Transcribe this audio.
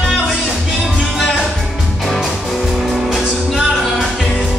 Now we've been through that. This is not our case.